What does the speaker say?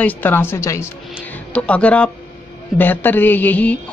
इस तरह से जायज़। तो अगर आप बेहतर यही।